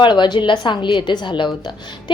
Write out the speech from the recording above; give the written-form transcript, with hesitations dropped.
वाळवा, जिल्हा सांगली येथे झाला होता. ते.